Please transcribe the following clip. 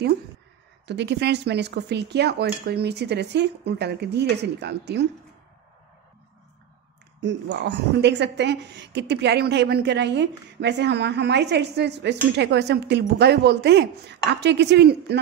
तो देखिए फ्रेंड्स, मैंने इसको फिल किया और इसको मैं इसी तरह से उल्टा करके धीरे से निकालती हूँ। वाह, देख सकते हैं कितनी प्यारी मिठाई बनकर आई है। वैसे हमारी साइड से इस मिठाई को वैसे हम तिलबुगा भी बोलते हैं, आप चाहे किसी भी